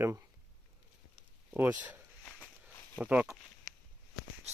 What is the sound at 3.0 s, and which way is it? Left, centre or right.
Speech, centre.